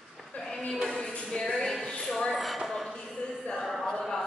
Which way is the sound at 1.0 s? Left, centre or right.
Left.